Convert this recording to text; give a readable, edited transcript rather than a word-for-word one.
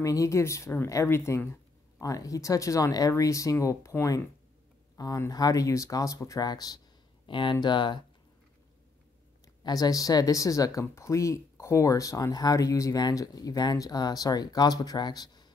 I mean, he gives from everything. He touches on every single point on how to use gospel tracts. And as I said, this is a complete course on how to use gospel tracts.